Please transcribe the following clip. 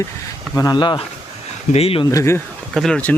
இப்போ நல்லா வெயில் வந்திருக்கு. பக்கத்தில் ஒரு சின்ன